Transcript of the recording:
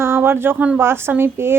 আবার যখন বাস আমি পেয়ে।